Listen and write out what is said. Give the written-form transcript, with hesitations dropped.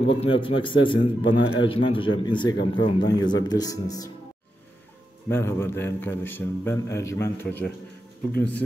Bakım yaptırmak isterseniz bana Ercüment Hocam Instagram kanalından yazabilirsiniz. Merhaba değerli kardeşlerim, ben Ercüment Hoca. Bugün